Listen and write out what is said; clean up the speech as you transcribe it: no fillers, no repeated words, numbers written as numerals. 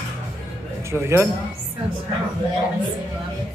It's really good. So strong.